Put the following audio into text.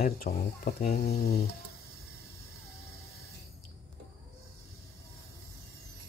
Copot ini.